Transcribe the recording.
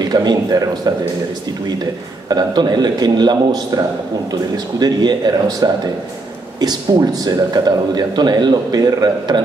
Storicamente erano state restituite ad Antonello e che nella mostra appunto delle scuderie erano state espulse dal catalogo di Antonello per